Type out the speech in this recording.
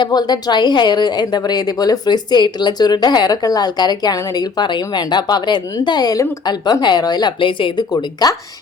അതേപോലത്തെ dry hair, എന്താ പറയുക, ഇതേപോലെ ഫ്രിസി ആയിട്ടുള്ള ചുരുണ്ട ഹെയർ ഒക്കെ ഉള്ള ആൾക്കാരൊക്കെ ആണെന്നുണ്ടെങ്കിൽ പറയും വേണ്ട. അപ്പോൾ അവരെന്തായാലും അല്പം hair oil apply ചെയ്ത് കൊടുക്കുക.